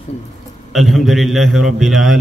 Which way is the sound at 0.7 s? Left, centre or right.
Centre.